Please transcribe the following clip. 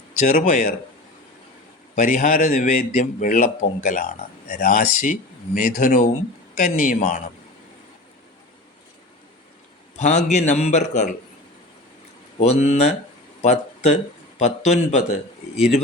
ചെറുപയർ. പരിഹാര നിവേദ്യം വെള്ളപ്പൊങ്കലാണ്. രാശി മിഥുനവും കന്നിയുമാണ്. ഭാഗ്യ നമ്പറുകൾ 1, 10, 19, 20.